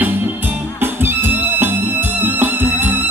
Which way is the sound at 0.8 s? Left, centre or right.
Right.